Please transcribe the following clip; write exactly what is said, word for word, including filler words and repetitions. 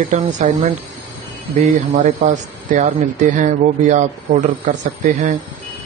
Return assignment भी हमारे पास तैयार मिलते हैं, वो भी आप ऑर्डर कर सकते हैं।